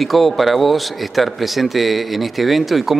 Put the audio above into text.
Significó para vos estar presente en este evento y cómo